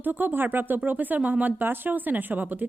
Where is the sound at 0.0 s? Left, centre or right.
Right.